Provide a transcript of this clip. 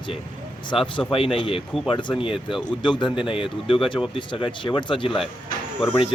आहे. साफसफाई नाही आहे, खूप अडचणी आहेत, उद्योगधंदे नाही आहेत. उद्योगाच्या बाबतीत सगळ्यात शेवटचा जिल्हा आहे परभणी.